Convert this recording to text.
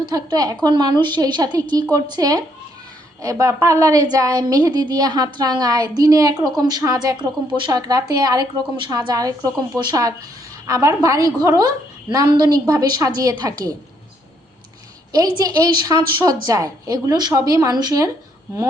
থাকতো। এখন মানুষ সেই সাথে কি করছে, বা পার্লারে যায়, মেহেদি দিয়ে হাত রাঙায়, দিনে একরকম সাজ একরকম পোশাক, রাতে আরেক রকম সাজ আরেক রকম পোশাক, আবার বাড়ি ঘরও নান্দনিকভাবে সাজিয়ে থাকে। এই যে এই সাজসজ্জায় এগুলো সবই মানুষের।